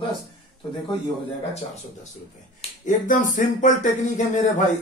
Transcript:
तो देखो ये हो जाएगा 410 रुपए। एकदम सिंपल टेक्निक है मेरे भाई।